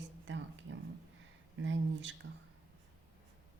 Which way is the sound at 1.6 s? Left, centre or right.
Right.